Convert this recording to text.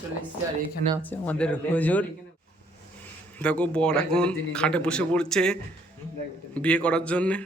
চলে এসেছি, আর এখানে আছে আমাদের হুজুর। দেখো বর এখন খাটে বসে পড়ছে বিয়ে করার জন্যে।